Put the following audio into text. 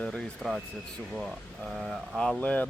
Реєстрація всього. Але